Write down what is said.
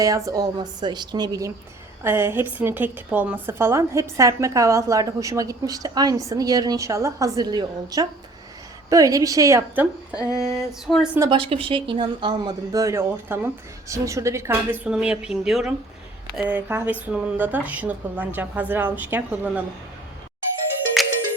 Beyaz olması, işte ne bileyim, hepsinin tek tip olması falan hep serpme kahvaltılarda hoşuma gitmişti. Aynısını yarın inşallah hazırlıyor olacağım. Böyle bir şey yaptım. Sonrasında başka bir şey inanın almadım. Böyle ortamım. Şimdi şurada bir kahve sunumu yapayım diyorum. Kahve sunumunda da şunu kullanacağım. Hazır almışken kullanalım.